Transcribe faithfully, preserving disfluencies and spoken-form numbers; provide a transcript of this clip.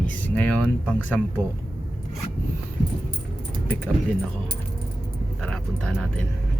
Ngayon, pang sampo. Pick up din ako. Tara, punta natin.